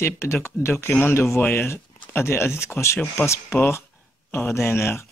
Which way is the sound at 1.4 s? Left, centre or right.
Left.